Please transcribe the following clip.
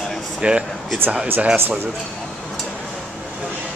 Yeah, it's a hassle, is it?